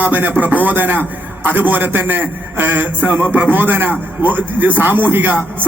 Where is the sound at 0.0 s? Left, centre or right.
Right.